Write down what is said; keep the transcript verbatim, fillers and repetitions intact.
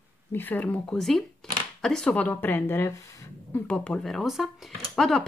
Mi fermo così. Adesso vado a prendere un po' polverosa, vado a